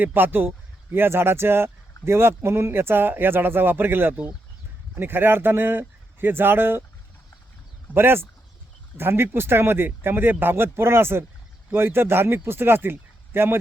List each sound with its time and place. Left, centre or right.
0.0 s speech: right
7.9 s speech: right